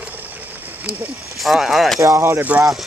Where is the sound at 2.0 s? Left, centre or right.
Right.